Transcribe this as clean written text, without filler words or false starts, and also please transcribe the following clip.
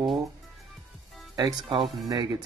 4x power of negative.